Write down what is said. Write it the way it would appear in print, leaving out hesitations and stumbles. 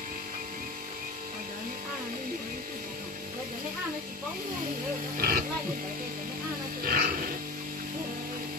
Giờ này ăn nó chỉ bóng luôn rồi, lại đi để cho nó ăn nó.